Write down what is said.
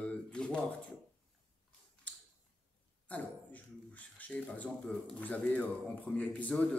Du roi Arthur. Alors, je vais vous chercher, par exemple, vous avez en premier épisode.